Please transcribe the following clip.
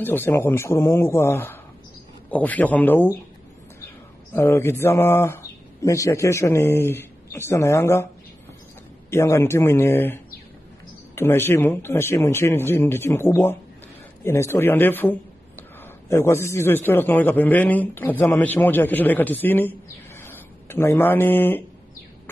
Kusema kumshukuru Mungu kwa kufikia kwa muda huu. Ukitizama mechi ya kesho ni tunacheza na Yanga. Yanga ni timu yenye tunaheshimu nchini, ni timu kubwa, ina historia ndefu. Kwa sisi hizo historia tunaweka pembeni, tunatazama mechi moja ya kesho dakika 90. Tuna imani.